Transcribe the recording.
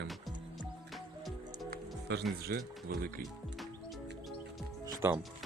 Саджанець вже великий. Штамб.